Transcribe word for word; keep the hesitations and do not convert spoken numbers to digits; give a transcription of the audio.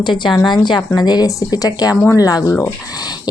জানান যে আপনাদের রেসিপিটা কেমন লাগলো।